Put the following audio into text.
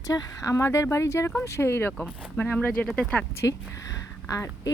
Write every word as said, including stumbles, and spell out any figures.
আচ্ছা, আমাদের বাড়ি যেরকম সেই রকম, মানে আমরা যেটাতে থাকছি। আর।